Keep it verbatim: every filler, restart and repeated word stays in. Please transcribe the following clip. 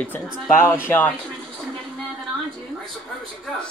Since BioShock. Greater interest in getting there than I do. I suppose he does.